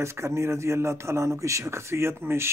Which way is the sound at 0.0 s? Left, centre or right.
Right.